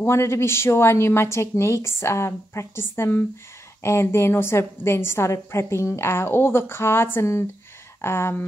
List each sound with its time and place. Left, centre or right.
0.0 s a woman's voice: left